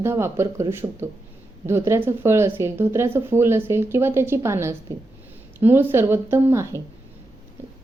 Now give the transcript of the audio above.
वापर करू शकतो. धोत्र्याचं फळ असेल, धोत्र्याचं फूल असेल किंवा त्याची पानं असतील, मूळ सर्वोत्तम आहे.